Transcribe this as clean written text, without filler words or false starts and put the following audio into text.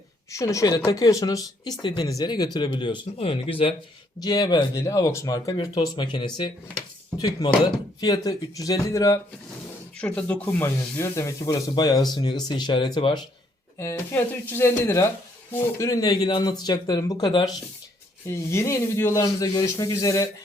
Şunu şöyle takıyorsunuz. İstediğiniz yere götürebiliyorsunuz. O yönü güzel. CE belgeli Avox marka bir tost makinesi. Türk malı. Fiyatı 350 lira. Şurada dokunmayınız diyor. Demek ki burası bayağı ısınıyor. Isı işareti var. Fiyatı 350 lira. Bu ürünle ilgili anlatacaklarım bu kadar. Yeni yeni videolarımızda görüşmek üzere.